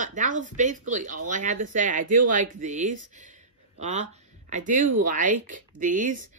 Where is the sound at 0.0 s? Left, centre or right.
Right.